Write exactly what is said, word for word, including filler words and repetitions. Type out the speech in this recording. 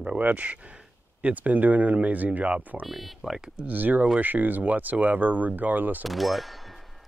Which it's been doing an amazing job for me. Like zero issues whatsoever, regardless of what.